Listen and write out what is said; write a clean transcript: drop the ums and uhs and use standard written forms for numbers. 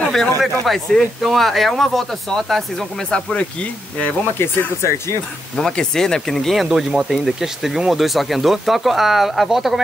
Vamos ver como vai ser. Então é uma volta só, tá? Vocês vão começar por aqui. Vamos aquecer tudo certinho. Vamos aquecer, né? Porque ninguém andou de moto ainda aqui. Acho que teve um ou dois só que andou. Então a volta começa.